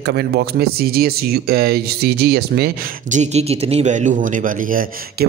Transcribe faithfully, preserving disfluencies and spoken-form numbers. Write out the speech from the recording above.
Comment box में C G S C G S में जी की कितनी वैल्यू होने वाली है।